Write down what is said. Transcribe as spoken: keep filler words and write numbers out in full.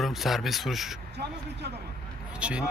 Serbest vuruş için.